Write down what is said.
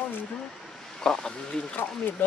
ក្រក់អត់លីងក្រក់មាន។